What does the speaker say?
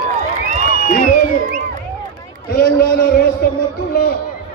ఈరోజు తెలంగాణ రాష్ట్రం మొత్తంలో.